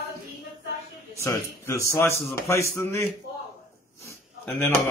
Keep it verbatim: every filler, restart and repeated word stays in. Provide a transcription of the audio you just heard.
So the slices are placed in there, and then I'm